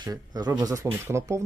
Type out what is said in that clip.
Робимо заслоночку на повну.